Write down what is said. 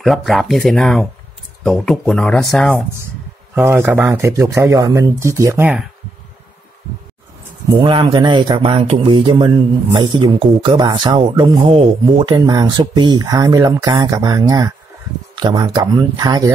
Lắp ráp như thế nào, cấu trúc của nó ra sao. Rồi các bạn tiếp tục theo dõi mình chi tiết nha. Muốn làm cái này các bạn chuẩn bị cho mình mấy cái dụng cụ cơ bản sau. Đồng hồ mua trên mạng Shopee 25k các bạn nha. Các bạn cắm hai cái.